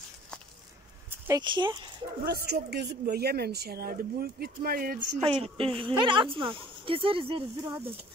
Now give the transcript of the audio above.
Peki. Burası çok gözükmüyor. Yememiş herhalde. Büyük bir ihtimal yere düşünce Hayır, çatladı. üzgünüm. Hayır, atma. Keseriz yeriz. Yürü hadi.